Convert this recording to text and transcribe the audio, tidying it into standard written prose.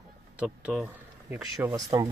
Тобто, якщо у вас там